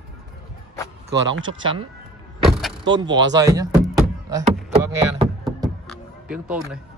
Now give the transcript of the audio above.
Cửa đóng chắc chắn. Tôn vỏ dày nhá. Đây, các bác nghe này. Tiếng tôn này.